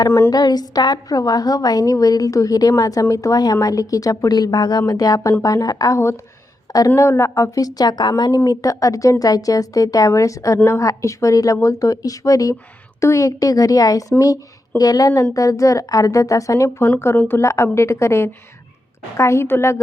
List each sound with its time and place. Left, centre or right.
0.3 s a woman's voice: left
6.9 s a woman's voice: left
8.4 s a woman's voice: left